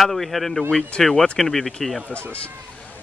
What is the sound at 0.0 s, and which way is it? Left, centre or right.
A man's voice, centre.